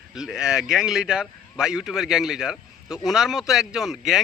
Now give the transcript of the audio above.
Gang leader বা ইউটিউবের gang leader. তো ওনার মতো একজন গ্যাং।